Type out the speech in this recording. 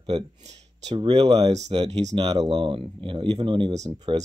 But to realize that he's not alone, even when he was in prison.